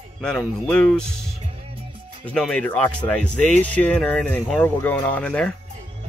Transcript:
None of them's loose. There's no major oxidization or anything horrible going on in there.